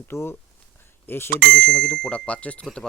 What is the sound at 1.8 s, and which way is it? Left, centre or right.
Speech, centre.